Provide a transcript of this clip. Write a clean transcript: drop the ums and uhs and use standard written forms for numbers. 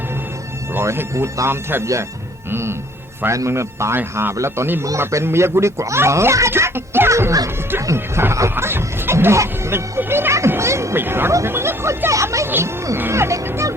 ปล่อยให้กูตามแทบแย่แฟนมึงน่ะตายห่าไปแล้วตอนนี้มึงมาเป็นเมียกูดีกว่าเหรอ กูไม่รักมึง ไม่รัก มึงก็คนใจอำมหิตข้าเลยจะเจ้า